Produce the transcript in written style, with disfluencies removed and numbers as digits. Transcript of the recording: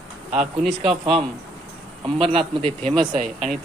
हा कुनिष्का फार्म अंबरनाथमध्ये फेमस आहे आणि.